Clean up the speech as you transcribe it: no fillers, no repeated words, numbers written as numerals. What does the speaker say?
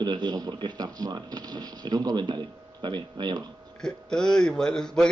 Les digo por qué está mal. En un comentario, también, ahí abajo. Ay, bueno.